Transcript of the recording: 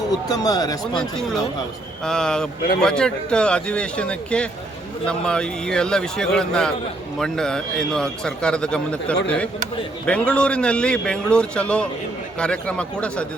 ಉತ್ತಮ ರೆಸ್ಪಾನ್ಸ್. ತಿಂಗಳು ಬಜೆಟ್ ಅಧಿವೇಶನಕ್ಕೆ ನಮ್ಮ ಈ ಎಲ್ಲ ವಿಷಯಗಳನ್ನು ಏನು ಸರ್ಕಾರದ ಗಮನಕ್ಕೆ ತರ್ತೀವಿ. ಬೆಂಗಳೂರಿನಲ್ಲಿ ಬೆಂಗಳೂರು ಚಲೋ ಕಾರ್ಯಕ್ರಮ ಕೂಡ ಸದ್ಯದಲ್ಲಿ.